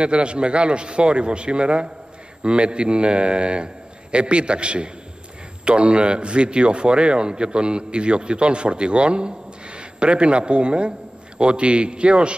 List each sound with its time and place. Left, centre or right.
0.0 s a man's voice: right